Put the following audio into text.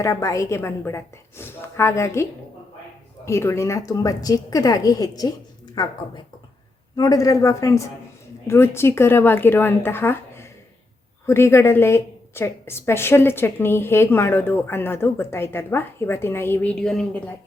ಬಾಯಿಗೆ ಬಂದುಬಿಡತ್ತೆ. ಹಾಗಾಗಿ ಈರುಳ್ಳಿನ ತುಂಬ ಚಿಕ್ಕದಾಗಿ ಹೆಚ್ಚಿ ಹಾಕ್ಕೋಬೇಕು. ನೋಡಿದ್ರಲ್ವಾ ಫ್ರೆಂಡ್ಸ್, ರುಚಿಕರವಾಗಿರುವಂತಹ ಹುರಿಗಡಲೆ ಸ್ಪೆಷಲ್ ಚಟ್ನಿ ಹೇಗೆ ಮಾಡೋದು ಅನ್ನೋದು ಗೊತ್ತಾಯ್ತಲ್ವಾ? ಇವತ್ತಿನ ಈ ವಿಡಿಯೋ ನಿಮಗೆಲ್ಲ.